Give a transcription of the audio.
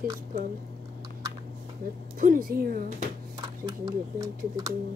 His problem. Let's put his hair off so he can get back to the door.